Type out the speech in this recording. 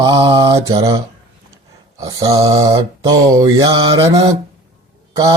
આચર અસક્તો યારન.